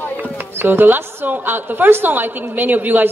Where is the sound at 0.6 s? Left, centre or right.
Right.